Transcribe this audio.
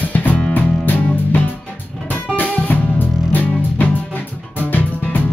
(no speech)